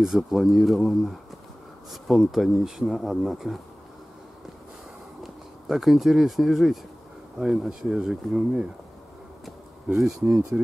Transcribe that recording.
Запланировано, спонтанично, однако. Так интереснее жить, а иначе я жить не умею. Жизнь неинтересна.